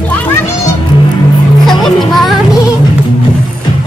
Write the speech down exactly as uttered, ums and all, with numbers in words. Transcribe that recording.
مامي خوفني مامي.